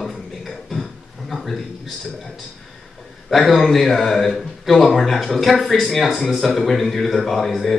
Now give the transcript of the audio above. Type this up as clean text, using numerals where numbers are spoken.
Of makeup. I'm not really used to that. Back home, they go a lot more natural. It kind of freaks me out, some of the stuff that women do to their bodies. They